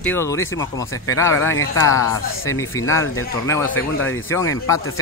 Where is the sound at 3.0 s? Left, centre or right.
Left.